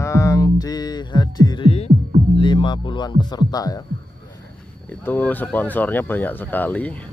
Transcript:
Yang dihadiri 50-an peserta ya. Itu sponsornya banyak sekali.